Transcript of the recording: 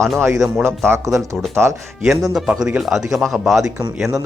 அணு ஆயுதம் மூலம் தாக்குதல் தொடுத்தால் எந்தெந்த பகுதிகள் அதிகமாக பாதிக்கும், எந்தெந்த